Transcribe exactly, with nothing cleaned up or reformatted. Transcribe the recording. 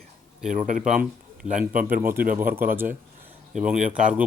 এই rotary pump line পাম্পের মতোই ব্যবহার করা যায় এবং এর কার্গো।